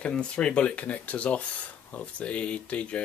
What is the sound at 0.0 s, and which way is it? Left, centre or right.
Speech, centre.